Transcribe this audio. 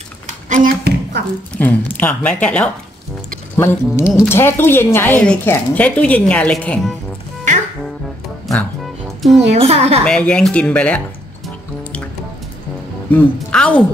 อันนี้กล่อง อ่ะแม่แกะแล้ว มันแช่ตู้เย็นไง เลยแข็ง แช่ตู้เย็นไงเลยแข็ง เอ้า อ้าว นี่ไงว่า แม่แย่งกินไปแล้ว เอ้า